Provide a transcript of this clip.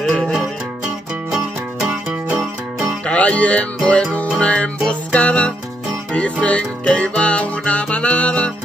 Cayendo en una emboscada, dicen que iba una manada.